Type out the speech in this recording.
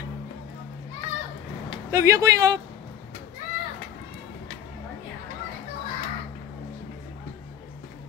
No, we are going up.